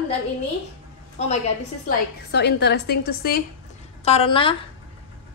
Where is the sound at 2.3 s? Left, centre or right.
Left.